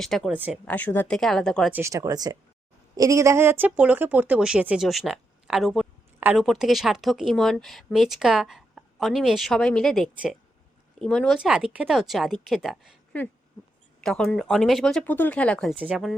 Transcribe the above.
চেষ্টা করেছে আর সুধার থেকে আলাদা করার চেষ্টা করেছে। এদিকে দেখা যাচ্ছে পোলোকে পড়তে বসিয়েছে জ্যোৎস্না, আর উপর থেকে সার্থক, ইমন, মেচকা, অনিমেষ সবাই মিলে দেখছে। ইমন বলছে আদিক্ষেতা হচ্ছে, আদিক্ষেতা। তখন অনিমেষ বলছে পুতুল খেলা খেলছে, যেমন।